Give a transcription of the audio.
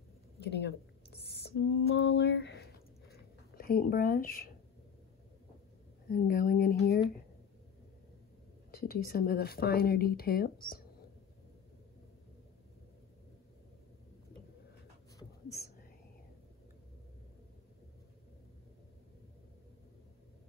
Getting a smaller paintbrush and going in here to do some of the finer details. Let's see.